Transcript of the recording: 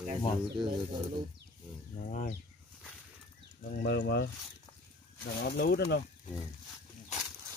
មកហ្នឹងហើយនឹងមើលមើលដឹងអត់លូតទេណោះ។